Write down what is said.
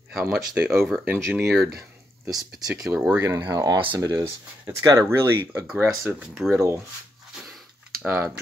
How much they over-engineered this particular organ and how awesome it is. It's got a really aggressive, brittle